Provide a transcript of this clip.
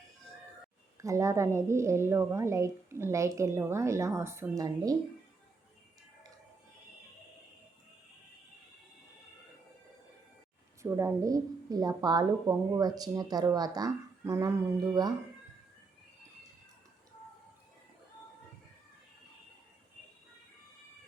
Colour అనేది ఎల్లోగా light ఎల్లోగా ఇలా వస్తుందండి. చూడండి, ఇలా పాలు పొంగు వచ్చిన తరువాత మనం ముందుగా.